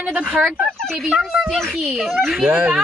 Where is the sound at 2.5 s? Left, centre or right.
Right.